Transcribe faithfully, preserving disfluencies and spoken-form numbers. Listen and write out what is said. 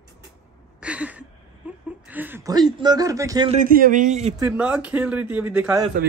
भाई इतना घर पे खेल रही थी अभी, इतना खेल रही थी अभी, दिखाया सभी।